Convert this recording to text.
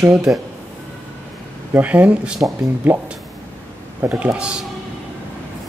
Sure that your hand is not being blocked by the glass.